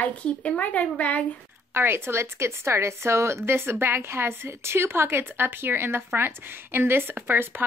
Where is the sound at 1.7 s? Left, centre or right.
Right.